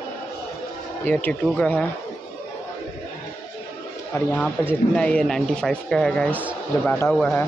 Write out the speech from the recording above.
ये 82 का है। और यहाँ पर जितना ये 95 का है गाइस जो बैठा हुआ है।